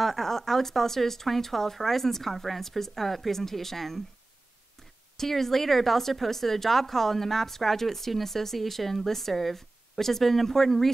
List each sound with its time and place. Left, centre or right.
0.0 s speech: centre
5.1 s speech: centre